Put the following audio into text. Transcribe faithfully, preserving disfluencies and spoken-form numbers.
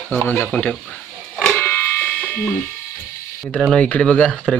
हो, झाकून ठेव. मित्रांनो, इकडे बघा.